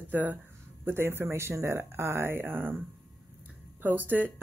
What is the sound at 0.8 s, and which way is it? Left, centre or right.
Speech, right.